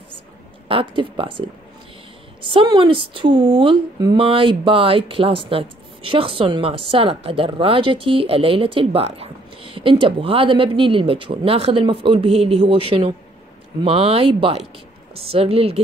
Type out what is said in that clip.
Active passive. Someone stole my bike last night. شخص ما سرق دراجتي الليلة البارحة. انتبهوا، هذا مبني للمجهول، ناخذ المفعول به اللي هو شنو؟ My bike، تصير.